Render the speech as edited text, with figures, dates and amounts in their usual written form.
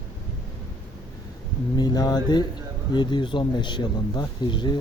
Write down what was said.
Miladi 715 yılında, Hicri.